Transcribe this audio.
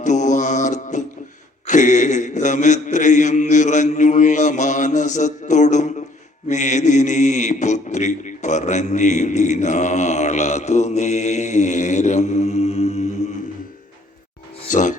വാർത്ത് ഖേദമെത്രയും നിറഞ്ഞുള്ള മാനസത്തോടും മേദിനി പുത്രി പറഞ്ഞിടിനാളതു നേരം.